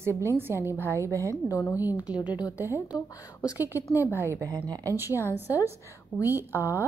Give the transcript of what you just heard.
Siblings यानी भाई बहन दोनों ही इंक्लूडेड होते हैं, तो उसके कितने भाई बहन हैं? And she answers, we are.